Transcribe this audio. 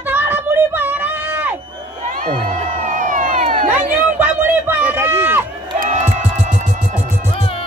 Tawala mulipo here? Nanyungwa mulipo here?